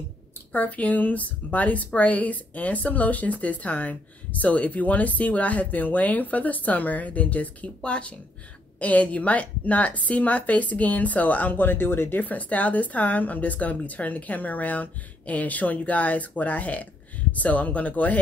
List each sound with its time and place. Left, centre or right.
0.5 s a woman's voice: left